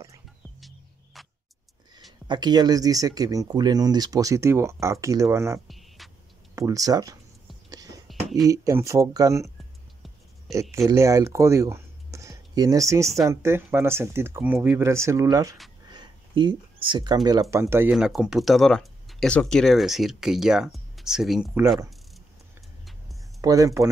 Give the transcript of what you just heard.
Aquí ya les dice que vinculen un dispositivo. Aquí le van a pulsar y enfocan que lea el código. Y en este instante van a sentir cómo vibra el celular y se cambia la pantalla en la computadora. Eso quiere decir que ya se vincularon. Pueden poner